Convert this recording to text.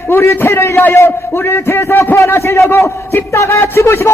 우리 죄를 위하여 우리를 죄에서 구원하시려고 십자가에 죽으시고.